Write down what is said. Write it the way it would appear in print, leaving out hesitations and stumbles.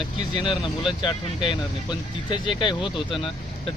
नक्कीच येणार ना, मुलांची आठवण काय येणार नाही, पण तिथे जे काही होत होतं ना तर.